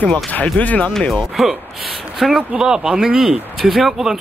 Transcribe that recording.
막 잘 되진 않네요. 생각보다 반응이 제 생각보다는.